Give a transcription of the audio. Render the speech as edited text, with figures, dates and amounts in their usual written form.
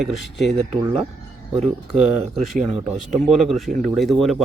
കൃഷി ചെയ്തിട്ടുള്ള ഒരു കൃഷിയാണ് കേട്ടോ. ഇഷ്ടംപോലെ കൃഷിയുണ്ട് ഇവിടെ. ഇതുപോലെ.